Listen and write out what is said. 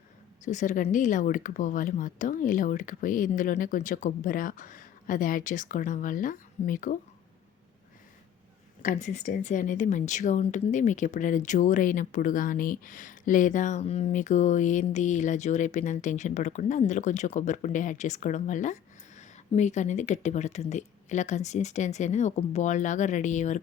చూసారు కండి, ఇలా ఉడికిపోవాలి మొత్తం. ఇలా ఉడికిపోయి ఇందులోనే కొంచెం కొబ్బరి అది యాడ్ చేసుకోవడం వల్ల మీకు కన్సిస్టెన్సీ అనేది మంచిగా ఉంటుంది. మీకు ఎప్పుడైనా జోరు అయినప్పుడు కానీ, లేదా మీకు ఏంది ఇలా జోరు అయిపోయిందని టెన్షన్ పడకుండా అందులో కొంచెం కొబ్బరి పిండి యాడ్ చేసుకోవడం వల్ల మీకు అనేది గట్టి పడుతుంది. ఇలా కన్సిస్టెన్సీ అనేది ఒక బాల్ లాగా రెడీ అయ్యే వరకు.